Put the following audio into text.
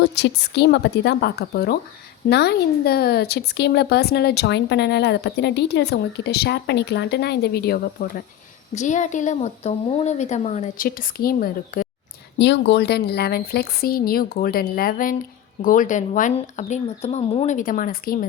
Chit ஸ்கீமை பற்றி தான் பார்க்க போகிறோம். நான் இந்த சிட் ஸ்கீமில் பர்சனலாக ஜாயின் பண்ணனால அதை பற்றின டீட்டெயில்ஸ் உங்ககிட்ட ஷேர் பண்ணிக்கலான்ட்டு நான் இந்த வீடியோவை போடுறேன். ஜிஆர்டியில் மொத்தம் மூணு விதமான சிட் ஸ்கீம் இருக்குது. New Golden 11 Flexi, New Golden 11, Golden 1 அப்படின்னு மொத்தமாக மூணு விதமான ஸ்கீம்.